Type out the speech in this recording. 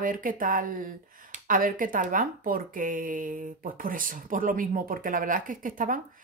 Ver qué tal van, porque, pues por eso, por lo mismo, porque la verdad es que estaban